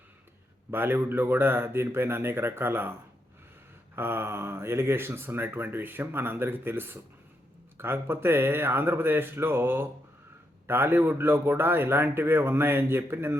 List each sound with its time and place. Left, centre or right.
0.7 s speech: right
3.9 s speech: right